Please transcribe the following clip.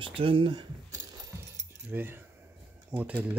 Houston. Je vais ôter.